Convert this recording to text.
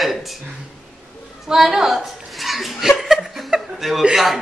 Why not? They were blank.